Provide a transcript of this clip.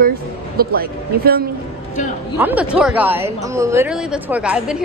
Look like. You feel me? I'm the tour guide. I'm literally the tour guide. I've been here.